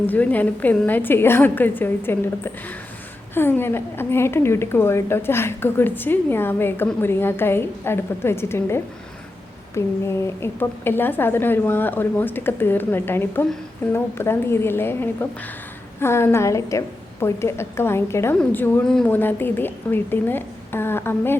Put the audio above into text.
ഞാനിപ്പോൾ എന്നാ ചെയ്യാന്നൊക്കെ ചോദിച്ചു എന്റെ അടുത്ത്. അങ്ങനെ ഏട്ടൻ ഡ്യൂട്ടിക്ക് പോയിട്ടോ. ചായയൊക്കെ കുടിച്ച് ഞാൻ വേഗം മുരിങ്ങാക്കായി അടുപ്പത്ത് വെച്ചിട്ടുണ്ട്. പിന്നെ ഇപ്പം എല്ലാ സാധനവും ഓൾമോസ്റ്റൊക്കെ തീർന്നിട്ടാണ്. ഇപ്പം ഇന്ന് 30-ാം തീയതിയല്ലേ, ഇനിയിപ്പം നാളെ പോയിട്ട് ഒക്കെ വാങ്ങിക്കണം. ജൂൺ 3-ാം തീയതി വീട്ടിൽ നിന്ന് അമ്മ.